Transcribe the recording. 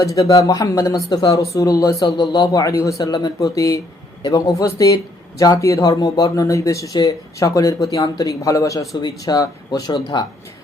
মুজতবা মুহাম্মদ মুস্তাফা রাসূলুল্লাহ সাল্লাল্লাহু আলাইহি ওয়াসাল্লামের প্রতি এবং উপস্থিত জাতীয় ধর্ম বর্ণ নির্বিশেষে সকলের প্রতি আন্তরিক ভালোবাসা, শুভেচ্ছা ও শ্রদ্ধা।